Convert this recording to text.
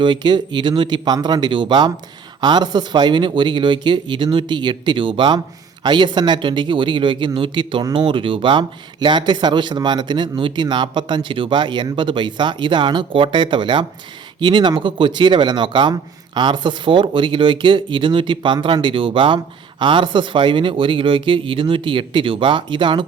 കിലോയ്ക്ക് 212 രൂപ. RSS 5-ന് ഒരു കിലോയ്ക്ക് 208 രൂപ. ISNA 20-ക്ക് ഒരു കിലോയ്ക്ക് 190 രൂപ. ലാറ്റക്സ് 60 ശതമാനത്തിന് 145 രൂപ 80 പൈസ. ഇതാണ് കോട്ടയത്തെ വില. ഇനി നമുക്ക് കൊച്ചിയിലെ വില നോക്കാം. RSS 4 ഒരു കിലോയ്ക്ക് 212 രൂപ. RSS 5-ന് ഒരു കിലോയ്ക്ക് 208 രൂപ. ഇതാണ്.